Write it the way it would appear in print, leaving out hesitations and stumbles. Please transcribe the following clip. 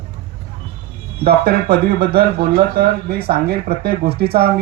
Doctorate पदवीबद्दल बोललं तर मी सांगेन प्रत्येक गोष्टीचा.